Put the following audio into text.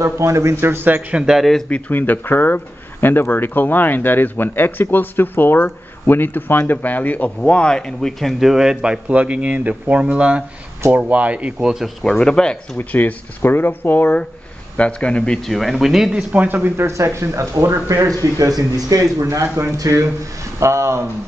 Point of intersection, that is between the curve and the vertical line. That is, when x equals to 4, we need to find the value of y, and we can do it by plugging in the formula for y equals the square root of x, which is the square root of 4, that's going to be 2. And we need these points of intersection as ordered pairs because in this case we're not going to